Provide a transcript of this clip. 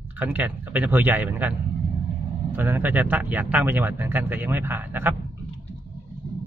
ขอนแก่นก็เป็นอำเภอใหญ่เหมือนกัน ตอนนั้นก็จะอยากตั้งเป็นจังหวัดเหมือนกันแต่ยังไม่ผ่านนะครับ